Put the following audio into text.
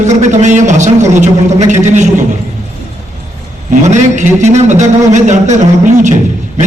શંકરભાઈ, તમે અહીંયા ભાષણ કરો છો, પણ તમને ખેતીની શું ખબર? મને ખેતીના બધા કામો મેં જાતે રાંધ્યું છે. મેં.